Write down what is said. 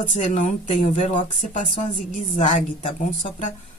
Você não tem overlock, você passa uma zigue-zague, tá bom? Só pra